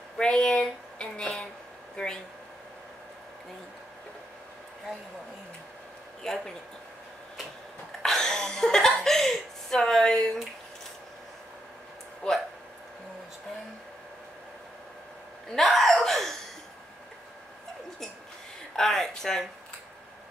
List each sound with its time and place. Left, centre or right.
0.2 s speech: centre
6.2 s speech: centre
8.0 s chuckle: centre
12.2 s speech: centre
15.5 s gasp: centre
18.8 s speech: centre